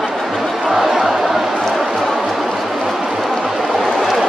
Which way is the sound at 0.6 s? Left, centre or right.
Centre.